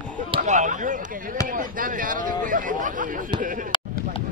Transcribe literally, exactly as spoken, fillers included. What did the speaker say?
No, you're okay. You're gonna get that out of the way.